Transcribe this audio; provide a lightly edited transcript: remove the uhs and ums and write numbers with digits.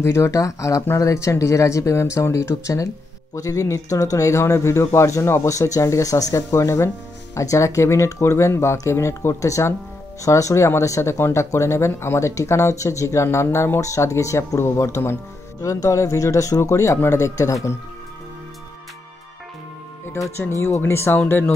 ভিডিওটা। আর আপনারা দেখছেন DJ Rajib MM sound YouTube channel. প্রতিদিন নিত্য নতুন এই ধরনের ভিডিও পাওয়ার জন্য অবশ্যই চ্যানেলটিকে সাবস্ক্রাইব করে নেবেন। আর যারা ক্যাবিনেট করবেন বা ক্যাবিনেট করতে চান সরাসরি আমাদের সাথে কন্ট্যাক্ট করে নেবেন। আমাদের ঠিকানা হচ্ছে ঝিগড়া নান্নার মোড়, সাতগেছিয়া, পূর্ব বর্ধমান। চলুন তাহলে ভিডিওটা শুরু করি, আপনারা দেখতে থাকুন। এটা হচ্ছে নিউ অগ্নি সাউন্ডের।